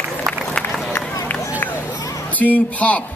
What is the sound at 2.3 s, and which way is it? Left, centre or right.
Speech, left.